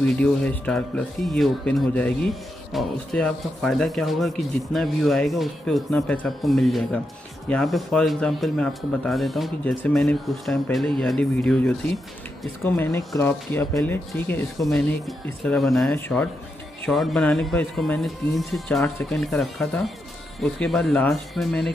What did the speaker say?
Video है star plus की, ये ओपन हो जाएगी। और उससे आपका फ़ायदा क्या होगा कि जितना व्यू आएगा उस पर उतना पैसा आपको मिल जाएगा। यहाँ पे फॉर एग्जांपल मैं आपको बता देता हूँ कि जैसे मैंने कुछ टाइम पहले ये वाली वीडियो जो थी इसको मैंने क्रॉप किया पहले, ठीक है। इसको मैंने इस तरह बनाया शॉर्ट बनाने के बाद इसको मैंने 3 से 4 सेकंड का रखा था। उसके बाद लास्ट में मैंने